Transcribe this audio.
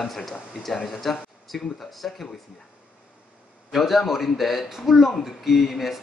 설정 잊지 않으셨죠? 지금부터 시작해 보겠습니다. 여자 머리인데 투블럭 느낌의.